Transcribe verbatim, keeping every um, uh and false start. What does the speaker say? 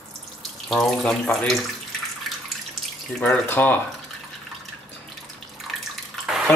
然后咱们把这个里边的汤啊。